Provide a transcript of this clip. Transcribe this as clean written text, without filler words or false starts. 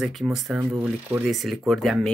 Aqui mostrando o licor, esse licor de ameixa.